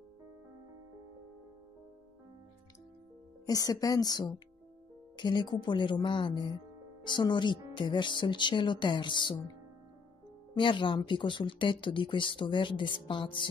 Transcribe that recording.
E se penso che le cupole romane sono ritte verso il cielo terso, mi arrampico sul tetto di questo verde spazio.